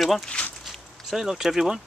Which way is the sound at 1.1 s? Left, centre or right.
Centre.